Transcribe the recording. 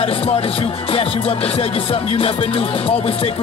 As smart as you, gas you up and tell you something you never knew. Always take.